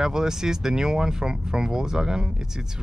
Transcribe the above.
Travel Assist, the new one from Volkswagen. It's